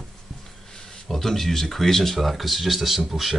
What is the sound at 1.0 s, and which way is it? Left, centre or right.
Speech, centre.